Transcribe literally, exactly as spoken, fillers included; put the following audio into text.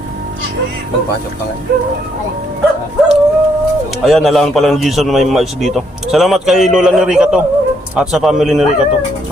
Magpasok ka nga. Ayan, nalaman pala ni Jason na may mais dito. Salamat kay Lola ni Rica to. At sa family ni Rica to.